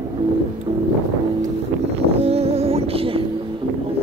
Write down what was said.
Ooh, yeah.